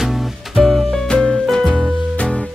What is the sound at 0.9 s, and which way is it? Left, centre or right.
Music, centre.